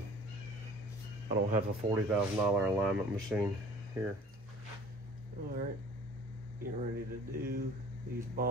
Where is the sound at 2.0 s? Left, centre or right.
Centre.